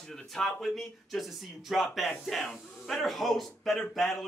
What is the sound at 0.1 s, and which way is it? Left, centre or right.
Speech, centre.